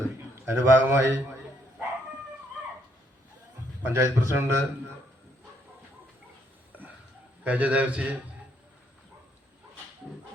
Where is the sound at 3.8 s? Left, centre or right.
Right.